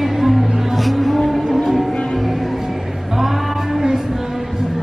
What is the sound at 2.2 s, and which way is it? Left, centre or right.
Music, centre.